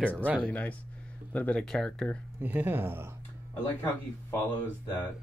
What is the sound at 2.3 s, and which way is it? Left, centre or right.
Speech, right.